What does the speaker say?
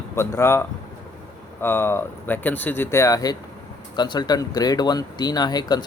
15 vacancies इथे आहेत. Consultant grade 1 तीन आहे.